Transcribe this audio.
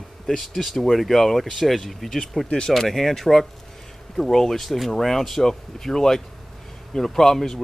This is the way to go. And like I said, if you just put this on a hand truck, you can roll this thing around. So if you're like, you know, the problem is with